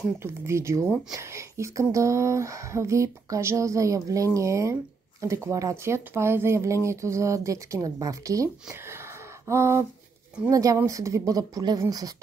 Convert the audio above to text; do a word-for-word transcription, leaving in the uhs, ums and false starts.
Видео искам да ви покажа заявление, декларация. Това е заявлението за детски надбавки. А, надявам се да ви бъда полезна с